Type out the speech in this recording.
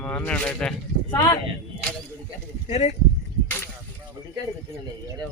అయితే. సార్.